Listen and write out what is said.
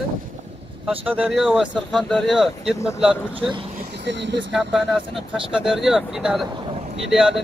Qashqadaryo va Surxondaryo fermerlari uchun Esin Invest kompaniyasining Qashqadaryo filiali.